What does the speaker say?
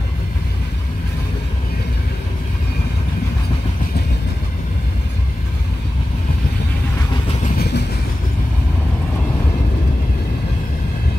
(no speech)